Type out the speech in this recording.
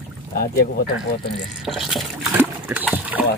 Nanti aku potong-potong ya. Awas.